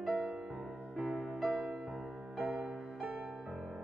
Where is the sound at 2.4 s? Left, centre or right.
Centre.